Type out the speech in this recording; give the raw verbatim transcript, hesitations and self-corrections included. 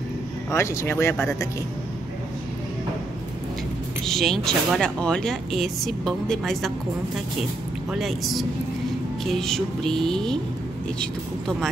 Ó, gente, minha goiabada tá aqui. Gente, agora olha esse bom demais da conta aqui. Olha isso. Queijo brie, derretido com tomate.